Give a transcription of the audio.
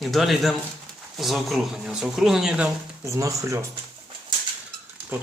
І далі йдемо заокруглення. Заокруглення йдемо внахльост.